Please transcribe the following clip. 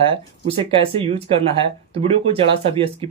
है, उसे कैसे यूज करना है, तो वीडियो को जरा सा भी स्किप।